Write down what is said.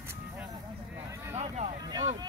Raga, oh.